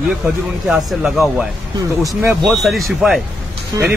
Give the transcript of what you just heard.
ये खजूर उनके हाथ से लगा हुआ है, तो उसमें बहुत सारी शिफा है, यानी।